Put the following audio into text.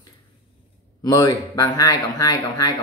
10 bằng 2 cộng 2 cộng 2.